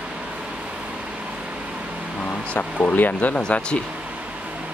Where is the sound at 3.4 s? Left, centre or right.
Left.